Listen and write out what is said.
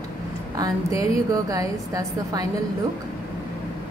And there you go guys, that's the final look.